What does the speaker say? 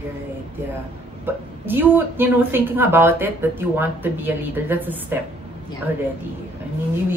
Right, yeah. But you thinking about it, that you want to be a leader, that's a step already. I mean, you